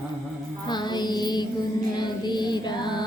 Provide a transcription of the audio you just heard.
హాయిగున్నదిరా.